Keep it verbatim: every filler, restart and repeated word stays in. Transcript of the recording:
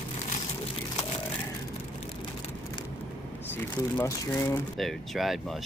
That's what these are. Seafood mushroom. They're dried mushrooms.